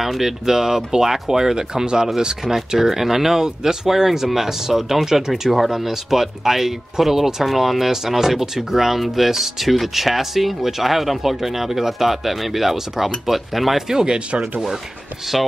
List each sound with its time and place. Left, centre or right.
0.2 s speech: centre
2.7 s speech: centre
13.8 s speech: right
15.3 s speech: centre